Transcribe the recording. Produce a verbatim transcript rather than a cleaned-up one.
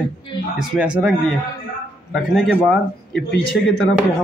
इसमें ऐसे रख दिए। रखने के बाद ये पीछे की तरफ यहाँ।